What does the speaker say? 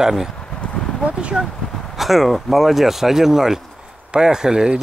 Вот еще. Молодец, 1-0. Поехали.